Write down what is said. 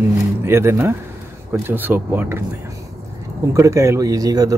ఏదైనా కొంచెం soap water ఉంది. కుంకుడుకాయలు ఈజీగా.